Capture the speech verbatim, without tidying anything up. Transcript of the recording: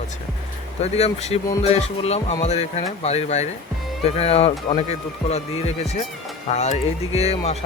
আছে। তো এদিকে আমি শিব মন্দিরে এসে বললাম আমাদের এখানে বাড়ির বাইরে। তো এখানে অনেকে দুধ কলা দিয়ে রেখেছে। আর এইদিকে মা।